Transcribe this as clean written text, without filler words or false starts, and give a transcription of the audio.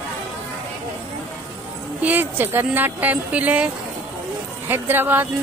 ये जगन्नाथ टेम्पल है हैदराबाद।